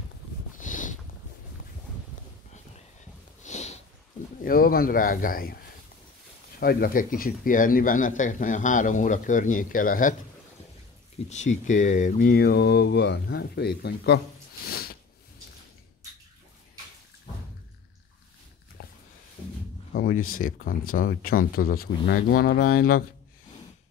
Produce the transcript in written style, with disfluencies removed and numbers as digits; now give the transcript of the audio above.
Jó van, drágáim. És hagylak egy kicsit pihenni benneteket, mert 3 óra környéke lehet. Kicsike, mi jó van? Hát vékonyka. Amúgy is szép kanca, hogy csontozat úgy megvan aránylag.